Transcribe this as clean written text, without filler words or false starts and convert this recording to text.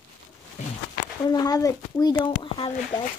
We don't have a desk.